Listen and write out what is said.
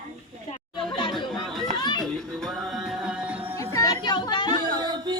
ઉતારજો.